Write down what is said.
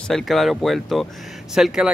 Cerca del aeropuerto, cerca de la